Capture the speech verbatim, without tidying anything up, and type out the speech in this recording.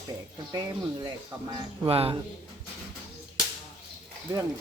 ปลกๆตั้งแต่มือแรกเข้ามา ว่า เรื่อง